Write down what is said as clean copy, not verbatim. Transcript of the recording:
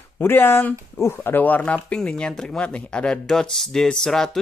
Kemudian, ada warna pink nih, nyentrik banget nih. Ada Dodge D100.